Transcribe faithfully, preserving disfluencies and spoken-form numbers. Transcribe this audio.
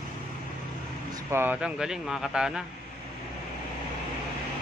Espada, ang galing, mga katana.